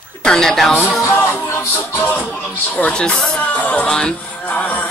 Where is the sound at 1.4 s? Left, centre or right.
Left.